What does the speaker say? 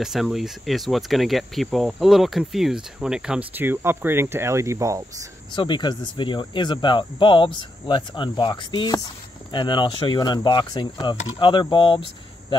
Assemblies is what's going to get people a little confused when it comes to upgrading to LED bulbs. So because this video is about bulbs, let's unbox these, and then I'll show you an unboxing of the other bulbs that